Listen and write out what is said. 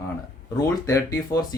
ആണ്. റൂൾ 34